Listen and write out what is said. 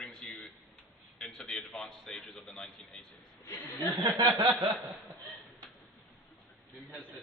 Brings you into the advanced stages of the 1980s. Wim has.